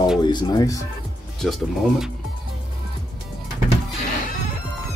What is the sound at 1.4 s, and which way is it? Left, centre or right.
Speech, centre.